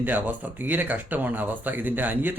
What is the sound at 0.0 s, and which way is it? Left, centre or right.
Speech, right.